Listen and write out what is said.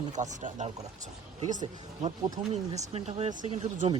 কাজটা দাঁড় করাচ্ছ, ঠিক আছে? তোমার প্রথম ইনভেস্টমেন্ট হয়ে যাচ্ছে কিন্তু শুধু জমি।